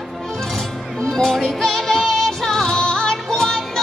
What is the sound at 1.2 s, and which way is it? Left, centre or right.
Music, centre.